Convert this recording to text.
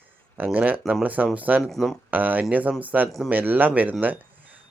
അങ്ങനെ നമ്മുടെ സംസ്ഥാനത്തു നിന്നും അന്യ സംസ്ഥാനത്തു നിന്നും എല്ലാം വരുന്ന.